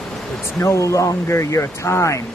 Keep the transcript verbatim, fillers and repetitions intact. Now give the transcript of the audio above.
It's no longer your time.